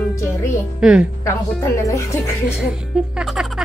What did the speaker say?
Cherry. Rambutan na lang yung decoration.